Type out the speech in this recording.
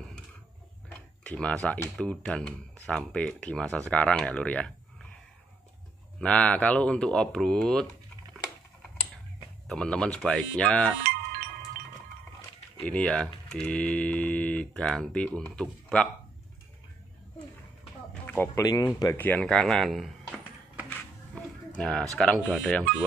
Di masa itu dan sampai di masa sekarang ya lur ya. Nah, kalau untuk obrut teman-teman sebaiknya ini ya diganti untuk bak kopling bagian kanan. Nah, sekarang udah ada yang jual.